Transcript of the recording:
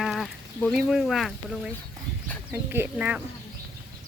บ่มีมือว่างปะลุงเอ้ย สังเกตน้ำ